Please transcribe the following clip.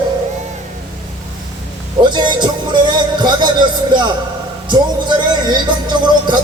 어제의 청문회는 가관이었습니다. 조국 의사를 일방적으로.